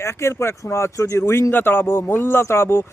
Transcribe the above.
একের পর এক শোনা যাচ্ছিল যে রোহিঙ্গা তাড়াবো, মোল্লা তাড়াবো।